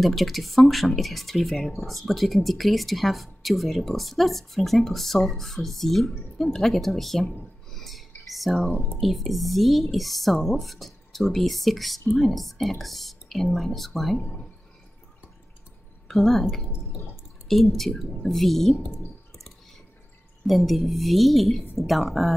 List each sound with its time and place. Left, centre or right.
0.0 s speech: centre
7.7 s a sound: centre
9.0 s speech: centre
14.2 s speech: centre
16.1 s speech: centre
18.9 s clicking: centre
20.4 s speech: centre